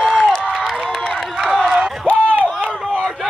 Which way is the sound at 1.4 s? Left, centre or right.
Centre.